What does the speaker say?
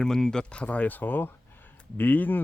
닮은 듯하다 해서 미인.